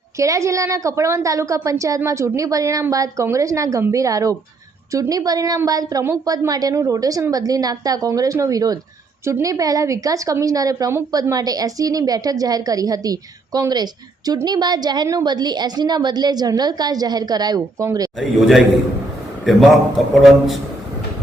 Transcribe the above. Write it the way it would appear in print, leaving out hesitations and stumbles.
ખેડા જિલ્લાના કપડવંજ તાલુકા પંચાયતમાં ચૂંટણી પરિણામ બાદ કોંગ્રેસના ગંભીર આરોપ. ચૂંટણી પરિણામ બાદ પ્રમુખ પદ માટેનું રોટેશન બદલી નાખતા કોંગ્રેસનો વિરોધ. ચૂંટણી પહેલા વિકાસ કમિશનરે પ્રમુખ પદ માટે એસસીની બેઠક જાહેર કરી હતી. કોંગ્રેસ. ચૂંટણી બાદ જાહેરનું બદલી એસસીના બદલે જનરલ કાસ્ટ જાહેર કરાયું. કોંગ્રેસ. યોજાઈ ગઈ. એમાં કપડવંજ.